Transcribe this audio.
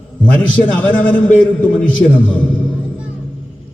മനുഷ്യൻ അവനവനും പേരിട്ടു മനുഷ്യനെന്ന്.